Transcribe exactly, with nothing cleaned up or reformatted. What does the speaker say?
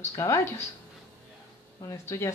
Los caballos. Con esto ya.